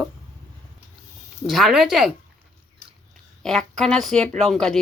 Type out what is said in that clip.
ঝাল হয়েছে, একখানা সেপ লঙ্কা দিয়ে।